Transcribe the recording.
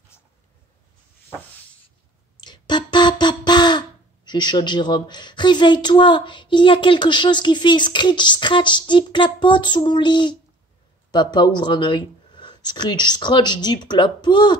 Papa, papa, chuchote Jérôme, réveille-toi, il y a quelque chose qui fait scritch, scratch, dip, clapote sous mon lit. Papa ouvre un œil. Scritch, scratch, dip, clapote.